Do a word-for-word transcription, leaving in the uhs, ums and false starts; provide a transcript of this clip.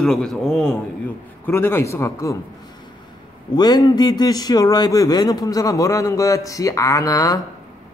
그러더라고요. 그래서 어, 그런 애가 있어 가끔. When did she arrive? When은 품사가 뭐라는 거야? 지 않아.